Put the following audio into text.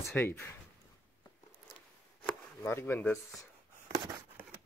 Tape. Not even this.